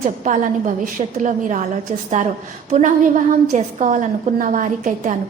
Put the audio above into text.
చెప్పాలని భవిష్యత్తులో మీరు ఆలోచిస్తారు. పునర్వివాహం చేసుకోవాలనుకున్న వారికైతే.